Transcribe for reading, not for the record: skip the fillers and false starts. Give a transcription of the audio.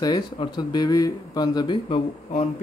Size, অর্থাৎ baby panjabi বা one.